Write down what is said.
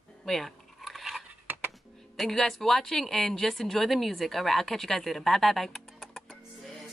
But yeah. Thank you guys for watching and just enjoy the music. All right, I'll catch you guys later. Bye, bye, bye.